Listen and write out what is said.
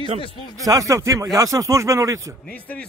Sastav tima, ja sam službeno lice. Niste vi.